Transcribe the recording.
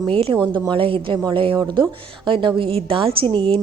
ಮೇಲೆ ಒಂದು ಮೊಳೆ ಇದ್ದರೆ ಮೊಳೆ ಹೊಡೆದು ನಾವು ಈ ದಾಲ್ಚಿನ್ನಿ ಏನು.